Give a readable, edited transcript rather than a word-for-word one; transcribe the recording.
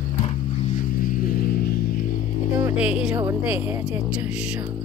Ib tug de ib zaug ua ntej thiab tsawg zog.